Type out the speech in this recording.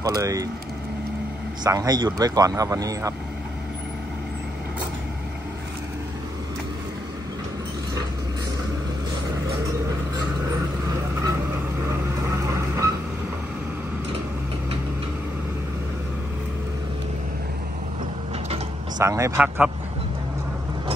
ก็เลย สั่งให้หยุดไว้ก่อนครับวันนี้ครับ สั่งให้พักครับ